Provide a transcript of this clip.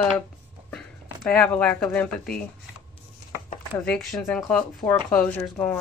They have a lack of empathy. Evictions and foreclosures going.